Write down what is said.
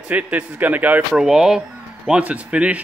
That's it, this is going to go for a while. Once it's finished,